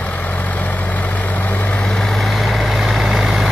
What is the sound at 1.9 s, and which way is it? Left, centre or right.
Vehicle, centre.